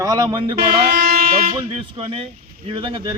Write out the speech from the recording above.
చాలా మంది కూడా డబ్బులు తీసుకొని ఈ విధంగా.